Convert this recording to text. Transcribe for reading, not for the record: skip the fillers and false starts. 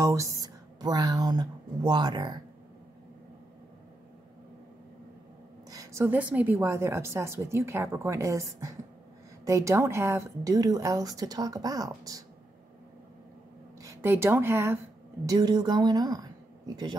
Gross brown water. So this may be why they're obsessed with you, Capricorn, is they don't have doo-doo else to talk about. They don't have doo-doo going on because you